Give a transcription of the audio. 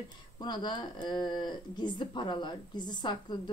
Buna da gizli paralar, gizli saklı.